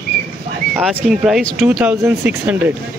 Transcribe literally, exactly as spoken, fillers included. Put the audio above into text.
Asking price two thousand six hundred.